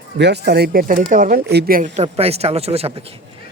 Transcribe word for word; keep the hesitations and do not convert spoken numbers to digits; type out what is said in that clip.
Viewers, তারা এই পেয়ারটা নিতে পারবেন। এই পেয়ারটার প্রাইসটা আলোচনা সাপেক্ষে।